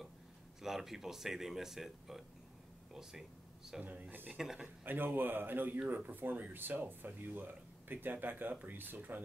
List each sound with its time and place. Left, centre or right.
0.6 s speech: centre
3.8 s speech: right
4.3 s speech: centre
4.8 s speech: right